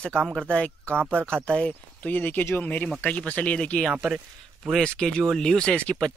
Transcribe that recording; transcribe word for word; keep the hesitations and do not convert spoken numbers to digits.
से काम करता है, कहाँ पर खाता है। तो ये देखिए जो मेरी मक्का की फसल है, ये देखिए यहाँ पर पूरे इसके जो लीव्स है, इसकी।